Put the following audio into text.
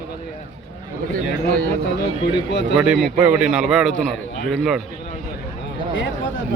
1.30, 1.40 అడుగుతున్నారు. గిరిలో.